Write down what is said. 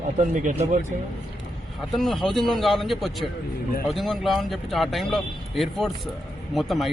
అతను మీకు ఎట్లా పరిచయం? అతను హౌసింగ్ లోన్ కావాలని చెప్పి వచ్చాడు. హౌసింగ్ లోన్ కావాలని చెప్పి ఆ టైంలో ఎయిర్ ఫోర్స్ మొత్తం.